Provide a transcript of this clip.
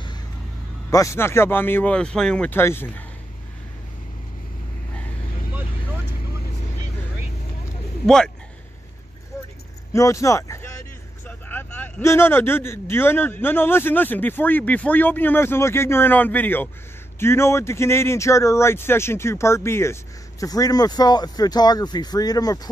Bus snuck up on me while I was playing with Tyson. Buddy, you know what you're doing is illegal, right? What? Recording. No, it's not. Yeah, it is. No, dude. Do you under? No, listen. Before you open your mouth and look ignorant on video, do you know what the Canadian Charter of Rights, Section 2, Part B is? It's the freedom of photography, freedom of